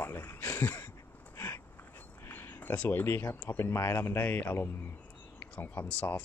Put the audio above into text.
เลย แต่สวยดีครับ พอเป็นไม้แล้วมันได้อารมณ์ ของความ soft.